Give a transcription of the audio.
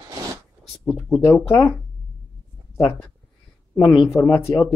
Spód pudełka. Tak, mamy informację o tym,